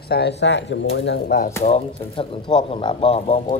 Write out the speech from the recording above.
ខ្សែសាកជាមួយនឹងបាទស្រោមសន្ធឹកសន្ធាប់សម្រាប់បងប្អូន។